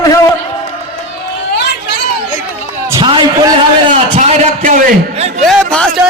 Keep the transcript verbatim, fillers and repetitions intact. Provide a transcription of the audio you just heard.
ছাই পড়লে হবে না, ছাই রাখতে হবে। এ ফার্স্ট।